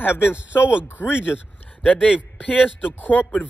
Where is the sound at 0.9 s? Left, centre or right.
Left.